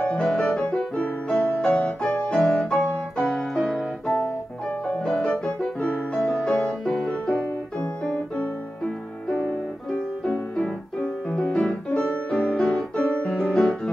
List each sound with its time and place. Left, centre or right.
0.1 s music: centre
2.2 s piano: centre
4.8 s music: centre
8.0 s piano: centre
9.3 s music: centre
11.0 s music: centre